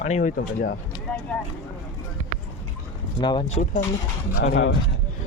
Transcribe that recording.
પાણી હોય તો મજા આવે. નાવાનું શું થાય? પાણી હોય.